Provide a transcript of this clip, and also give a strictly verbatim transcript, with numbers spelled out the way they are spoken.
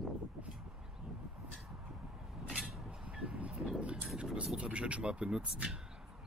Ich glaube, das Wort habe ich heute schon mal benutzt.